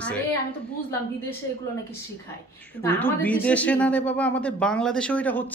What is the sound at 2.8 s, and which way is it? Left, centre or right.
A woman's voice, centre.